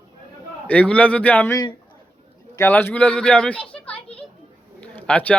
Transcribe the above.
এগুলা যদি আমি ক্লাসগুলো যদি আমি আচ্ছা।